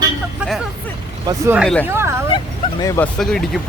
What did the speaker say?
Bus വന്നില്ലേ? അമ്മേ, ബസ്സൊക്കെ ഇടിക്കും.